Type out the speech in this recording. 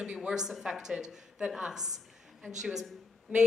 To be worse affected than us. And she was made.